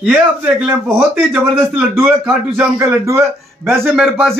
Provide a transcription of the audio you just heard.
ये आप देख लें, बहुत ही जबरदस्त लड्डू है, खाटू श्याम का लड्डू है। वैसे मेरे पास।